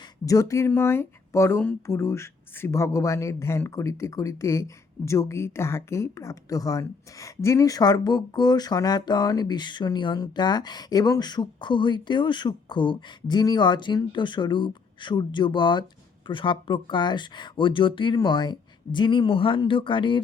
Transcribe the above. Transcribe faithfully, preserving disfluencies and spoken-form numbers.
জ্যোতির্ময় পরম পুরুষ শ্রী ভগবানের ধ্যান করিতে করিতে যোগী তাহাকেই প্রাপ্ত হন, যিনি সর্বজ্ঞ, সনাতন, বিশ্বনিয়ন্তা এবং সূক্ষ্ম হইতেও সূক্ষ্ম, যিনি অচিন্ত্য স্বরূপ, সূর্যবৎ স্বপ্রকাশ ও জ্যোতির্ময়, যিনি মহান্ধকারের।